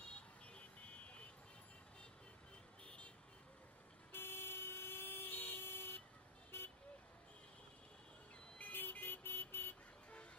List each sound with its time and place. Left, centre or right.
0.5 s vehicle: left
2.8 s vehicle: left
4.1 s vehicle: left
6.5 s vehicle: left
8.6 s vehicle: left
9.0 s vehicle: left